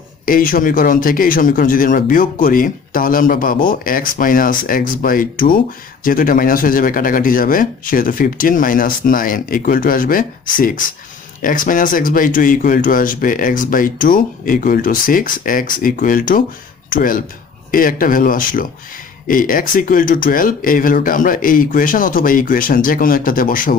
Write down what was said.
এই সমীকরণ থেকে এই সমীকরণ যদি আমরা বিয়োগ করি, তাহলে আমরা পাবো x minus x by two, যেহেতু এটা মাইনাস হয়ে যাবে, কাটাকাটি যাবে, সেহেতু 15 minus 9 equal to আসবে 6। X minus x by two equal to আসবে x by two equal to 6, x equal to 12। এই একটা ভ্যালু আসলো। এই x equal to 12, এই ভ্যালুটা আমরা এই ইকুয়েশন অথবা এই ইকুয়েশন যে কোনো একটাতে বসাবো।